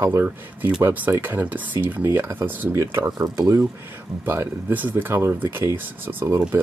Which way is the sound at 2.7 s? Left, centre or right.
Right.